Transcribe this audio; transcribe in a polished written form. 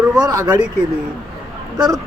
बरोबर आघाडी केली तर.